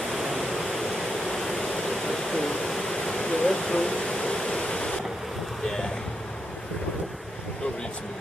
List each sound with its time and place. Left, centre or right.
0.1 s waterfall: centre
4.6 s waves: left